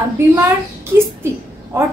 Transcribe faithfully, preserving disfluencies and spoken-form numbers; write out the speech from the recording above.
বিমার কিস্তি।